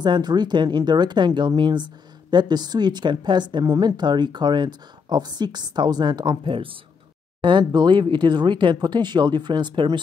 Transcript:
Written in the rectangle means that the switch can pass a momentary current of 6000 amperes. And believe it is written potential difference.